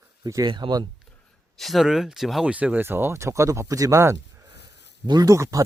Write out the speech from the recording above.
이렇게 한번 시설을 지금 하고 있어요. 그래서 적과도 바쁘지만 물도 급하다.